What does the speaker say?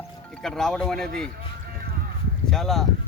ఇక్కడ రావడం అనేది చాలా.